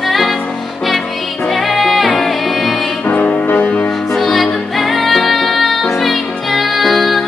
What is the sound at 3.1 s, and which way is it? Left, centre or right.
Music, left.